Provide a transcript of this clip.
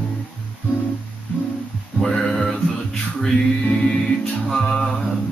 Where the tree tops.